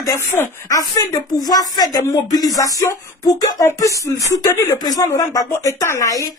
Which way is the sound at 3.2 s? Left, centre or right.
Left.